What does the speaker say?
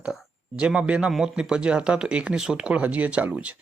હતા, જેમાં બેના મોત નીપજ્યા હતા તો એકની શોધખોળ હજી ચાલુ છે.